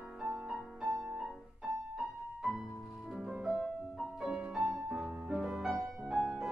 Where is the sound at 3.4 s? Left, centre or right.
Centre.